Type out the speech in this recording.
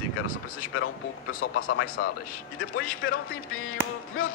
Cara, só precisa esperar um pouco o pessoal passar mais salas. E depois de esperar um tempinho, meu